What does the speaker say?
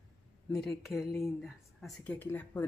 Mire qué lindas. Así que aquí las podré.